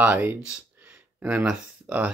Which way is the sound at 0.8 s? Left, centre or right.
Right.